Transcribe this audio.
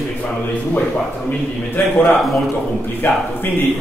che vanno dai 2 ai 4 mm, è ancora molto complicato. Quindi